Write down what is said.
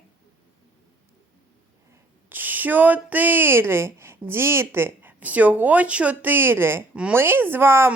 Чотири. Діти, всього чотири. Ми з вами.